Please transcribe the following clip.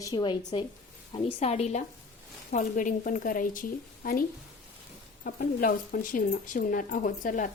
शिवायचं आहे आणि साडीला फॉल बेडिंग पण करायची आणि आपण ब्लाऊज पण शिवणार आहोत. चला.